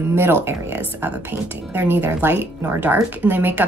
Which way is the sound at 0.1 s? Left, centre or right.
Right.